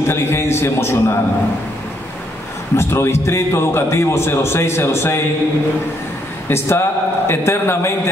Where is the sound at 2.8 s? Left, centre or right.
Left.